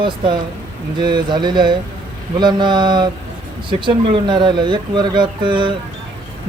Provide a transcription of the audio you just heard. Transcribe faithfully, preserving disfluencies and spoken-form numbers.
अवस्था म्हणजे झालेली आहे. मुलांना शिक्षण मिळून नाही राहिलं. एक वर्गात.